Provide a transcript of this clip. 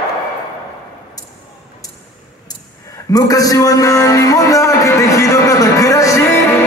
昔は何もなくてひどかった暮らし。